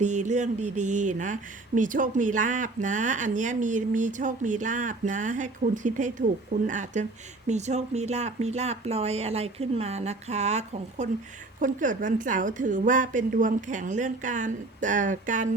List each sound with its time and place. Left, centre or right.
0.0 s speech: right